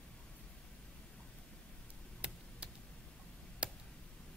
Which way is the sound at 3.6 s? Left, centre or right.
Right.